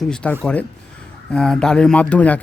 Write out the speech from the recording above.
বিস্তার করে ডালের মাধ্যমে।